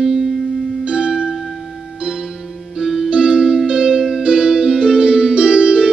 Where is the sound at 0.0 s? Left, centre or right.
Centre.